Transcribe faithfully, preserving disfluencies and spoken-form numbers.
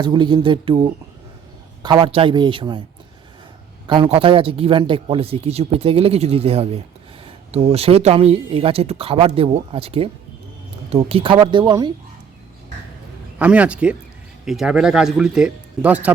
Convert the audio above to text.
গাছগুলি কিন্তু একটু খাবার চাইবে এই সময়, কারণ কথাই আছে give and take policy, কিছু পেতে গেলে কিছু দিতে হবে। তো সেহেতু আমি এই গাছে একটু খাবার দেবো আজকে। তো কী খাবার দেবো আমি? আমি আজকে এই জারবেরা গাছগুলিতে দশ।